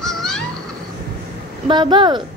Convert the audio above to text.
বাবা।